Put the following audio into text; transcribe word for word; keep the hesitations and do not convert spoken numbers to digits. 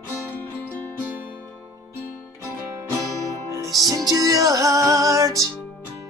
Listen to your heart.